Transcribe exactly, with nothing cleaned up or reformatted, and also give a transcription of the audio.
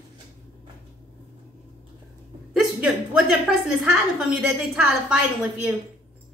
This, what that person is hiding from you, that they tired of fighting with you.